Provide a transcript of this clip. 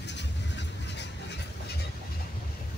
(no speech)